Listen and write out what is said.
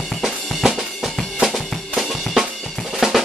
(no speech)